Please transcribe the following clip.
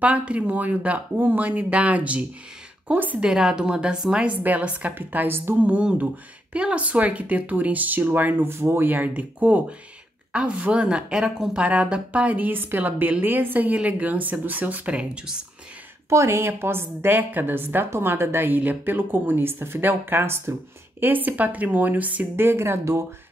Patrimônio da Humanidade. Considerada uma das mais belas capitais do mundo pela sua arquitetura em estilo Art Nouveau e Art Deco, Havana era comparada a Paris pela beleza e elegância dos seus prédios. Porém, após décadas da tomada da ilha pelo comunista Fidel Castro, esse patrimônio se degradou.